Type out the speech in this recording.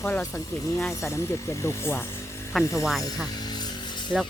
เพราะเราสังเกตง่ายๆสายน้ำหยดจะดกกว่าพันธุ์ทวายค่ะ แล้วก็